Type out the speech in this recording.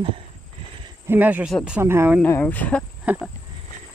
He measures it somehow and knows.